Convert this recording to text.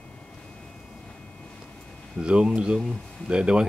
Zoom, zoom. The one.